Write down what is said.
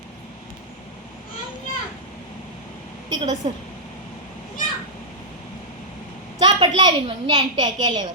तिकडं सर चापट लावीन मग ज्ञान प्या केल्यावर.